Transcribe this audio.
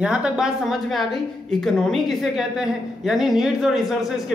यहां तक बात समझ में आ गई। इकोनॉमी किसे कहते हैं, यानी नीड्स और रिसोर्सेज के।